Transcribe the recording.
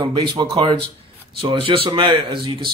Baseball cards. So it's just a matter, as you can see.